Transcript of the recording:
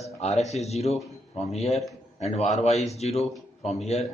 Rx is 0 from here and Ry is 0 from here.